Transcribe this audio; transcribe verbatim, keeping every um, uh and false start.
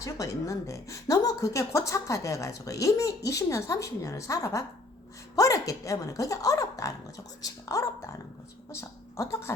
가지고 있는데 너무 그게 고착화돼 가지고 이미 이십 년, 삼십 년을 살아봐 버렸기 때문에 그게 어렵다는 거죠. 고치기 어렵다는 거죠. 그래서 어떡하냐.